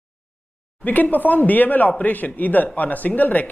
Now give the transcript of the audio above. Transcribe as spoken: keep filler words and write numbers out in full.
We can perform D M L operation either on a single record